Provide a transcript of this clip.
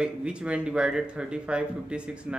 Which when divided 35, 56,